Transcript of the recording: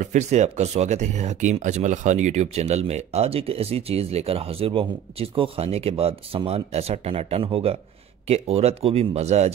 फिर से आपका स्वागत है हकीम अजमल खान यूट्यूब चैनल में। आज एक ऐसी चीज़ लेकर हाजिर हुआ हूँ जिसको खाने के बाद सामान ऐसा टनाटन होगा कि औरत को भी मज़ा आ।